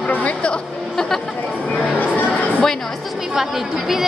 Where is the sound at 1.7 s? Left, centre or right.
Left.